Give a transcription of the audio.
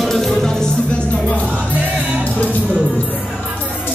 Sylvester.